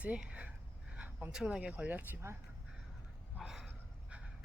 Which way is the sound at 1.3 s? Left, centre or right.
Centre.